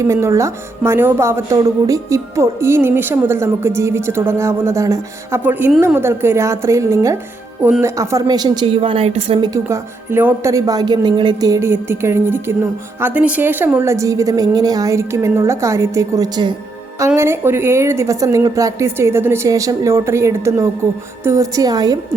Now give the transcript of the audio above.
എന്നുള്ള മനോഭാവത്തോടുകൂടി ഇപ്പോൾ ഈ നിമിഷം മുതൽ നമുക്ക് ജീവിച്ചു തുടങ്ങാവുന്നതാണ്. അപ്പോൾ ഇന്ന് മുതൽക്ക് രാത്രിയിൽ നിങ്ങൾ ഒന്ന് അഫർമേഷൻ ചെയ്യുവാനായിട്ട് ശ്രമിക്കുക. ലോട്ടറി ഭാഗ്യം നിങ്ങളെ തേടി എത്തിക്കഴിഞ്ഞിരിക്കുന്നു. അതിനുശേഷമുള്ള ജീവിതം എങ്ങനെ ആയിരിക്കുമെന്നുള്ള കാര്യത്തെക്കുറിച്ച്. അങ്ങനെ ഒരു 7 ദിവസം നിങ്ങൾ പ്രാക്ടീസ് ചെയ്തതിനു ശേഷം ലോട്ടറി എടുത്തു നോക്കൂ. തീർച്ചയായും.